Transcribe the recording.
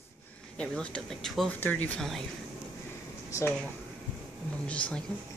Yeah, we left at like 12:35. So I'm just like,